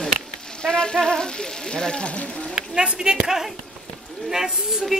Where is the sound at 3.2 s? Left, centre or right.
Centre.